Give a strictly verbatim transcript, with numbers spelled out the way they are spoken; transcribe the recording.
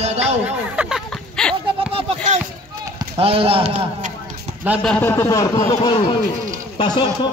Daw. Huwag ka papapaktas. Ayun na. Number thirty-four, Pupukol. Pasok.